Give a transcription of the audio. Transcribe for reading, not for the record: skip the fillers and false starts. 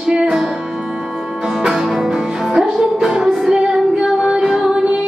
В каждый первый свет говорю.